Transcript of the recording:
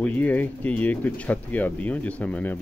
वो ये है कि ये एक छत के आदी हूँ, जिसमें मैंने अभी।